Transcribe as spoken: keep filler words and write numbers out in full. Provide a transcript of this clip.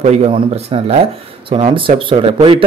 போய்க்கோங்க, ஒன்றும் பிரச்சனை இல்லை. ஸோ நான் வந்து ஸ்டெப்ஸ் சொல்கிறேன். போயிட்டு.